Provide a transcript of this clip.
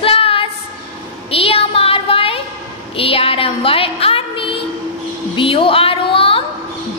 Class. AMRY ARMY army. BOROM.